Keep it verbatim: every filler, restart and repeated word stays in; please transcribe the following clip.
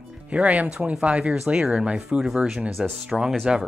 Here I am twenty-five years later and my food aversion is as strong as ever.